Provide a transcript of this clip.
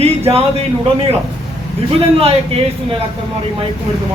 ഈ ജാഥയിലുടനീളം വിവിധങ്ങളായ KSU നേതാക്കന്മാർ ഈ മയക്കുമരുന്ന്.